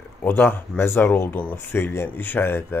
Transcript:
Oda mezar olduğunu söyleyen işaretler.